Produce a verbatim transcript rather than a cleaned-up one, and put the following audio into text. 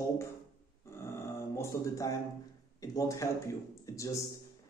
Hope, uh, most of the time it won't help you. It just